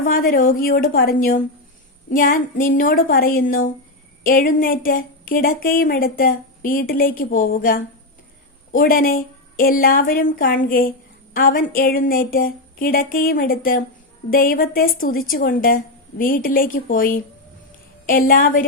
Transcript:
രോഗിയോട് പറഞ്ഞു, ഞാൻ നിന്നോട് പറയുന്നു, എഴുന്നേറ്റ് കിടക്കയുമെടുത്ത് വീട്ടിലേക്ക് പോവുക. ഉടനെ എല്ലാവരും കാൺകെ അവൻ എഴുന്നേറ്റ് കിടക്കയുമെടുത്ത് ദൈവത്തെ സ്തുതിച്ചുകൊണ്ട് വീട്ടിലേക്ക് പോയി. എല്ലാവരും.